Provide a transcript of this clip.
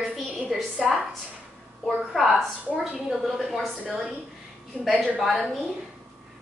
Your feet either stacked or crossed, or if you need a little bit more stability, you can bend your bottom knee.